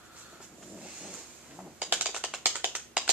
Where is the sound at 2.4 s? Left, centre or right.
Right.